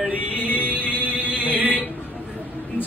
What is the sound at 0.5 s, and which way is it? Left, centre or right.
Music, left.